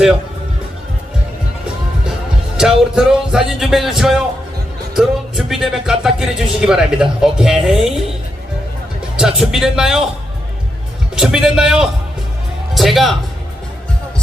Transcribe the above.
자, 우리 드론 사진 준비해 주시고요. 드론 준비되면 까딱기를 주시기 바랍니다. 오케이. 자, 준비됐나요? 준비됐나요? 제가.